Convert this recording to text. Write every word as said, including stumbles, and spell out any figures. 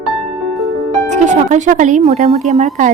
আজকে সকাল সকালেই মোটামুটি আমার কাজ।